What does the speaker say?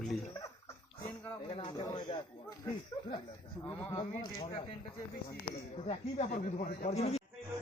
একই ব্যাপার কিন্তু।